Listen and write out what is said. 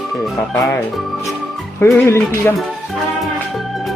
โอเค ต่อไป เฮ้ยลิงตีกัน อะไรอะ